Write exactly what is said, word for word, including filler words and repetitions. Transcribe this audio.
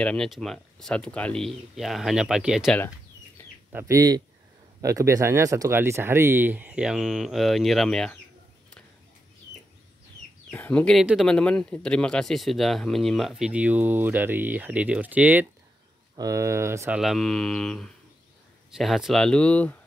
Nyiramnya cuma satu kali ya, hanya pagi aja lah. Tapi eh, kebiasaannya satu kali sehari yang eh, nyiram ya. Mungkin itu teman-teman, terima kasih sudah menyimak video dari H D D Orchid. Eh, salam sehat selalu.